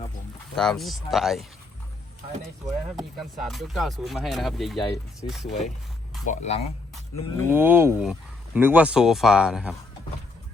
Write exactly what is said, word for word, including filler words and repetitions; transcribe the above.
ครับผม ตามสไตล์ ภายในสวยนะครับ มีกันสาดยุค เก้าสิบ มาให้นะครับ ใหญ่ๆ สวยๆ เบาะหลังนุ่ม โอ้นึกว่าโซฟานะครับ